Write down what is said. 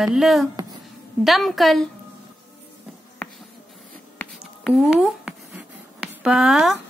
ल, दमकल। उ प।